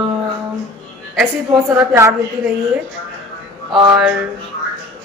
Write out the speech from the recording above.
ऐसे ही बहुत सारा प्यार देते रहिए और।